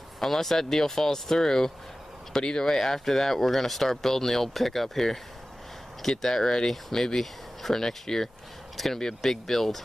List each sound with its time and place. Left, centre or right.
0.2 s speech: centre
2.7 s speech: centre